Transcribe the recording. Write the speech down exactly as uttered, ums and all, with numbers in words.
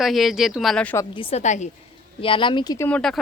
हे जे तुम्हाला शॉप दिसत आहे, याला मी किती मोठा खर्च.